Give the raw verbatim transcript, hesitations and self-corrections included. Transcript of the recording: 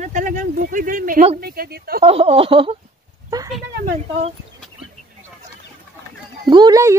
Talagang bukid din. May Mag- may ka dito. Oo. Ano naman to? Gulay.